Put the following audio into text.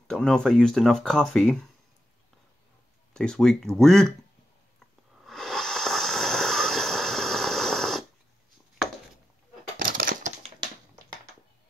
Don't know if I used enough coffee. Tastes weak. Weak.